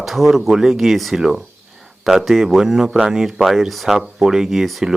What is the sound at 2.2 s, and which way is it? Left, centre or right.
Speech, centre.